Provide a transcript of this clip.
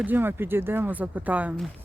Ходімо, підійдемо, запитаємо.